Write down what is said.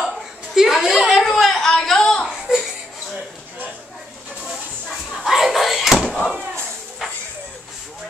I'm in it everywhere I go.